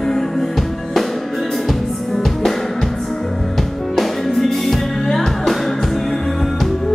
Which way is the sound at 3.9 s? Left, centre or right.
Centre.